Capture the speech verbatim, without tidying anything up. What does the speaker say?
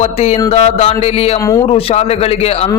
ವತಿಯಿಂದ ದಾಂಡೇಲಿಯ ಮೂರು ಶಾಲೆಗಳಿಗೆ.